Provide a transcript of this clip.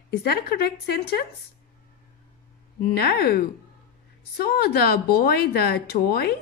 Is that a correct sentence? No. Saw the boy the toys?